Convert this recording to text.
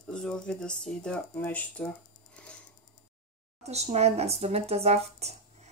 So wie das jeder möchte. Schneiden, also damit der Saft.